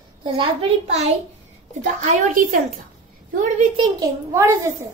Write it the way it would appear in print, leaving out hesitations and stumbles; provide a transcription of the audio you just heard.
The Raspberry Pi with the IoT sensor. You would be thinking, what is this?